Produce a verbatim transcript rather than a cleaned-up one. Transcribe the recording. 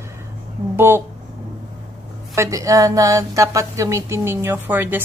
book pwede, uh, na dapat gamitin ninyo for this.